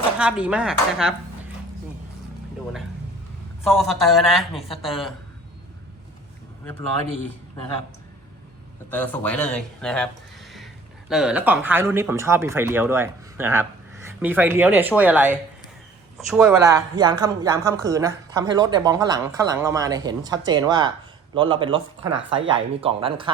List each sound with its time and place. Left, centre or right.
0.2 s speech: centre
3.6 s speech: centre
8.9 s speech: centre